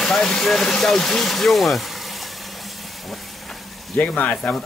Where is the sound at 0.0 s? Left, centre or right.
Centre.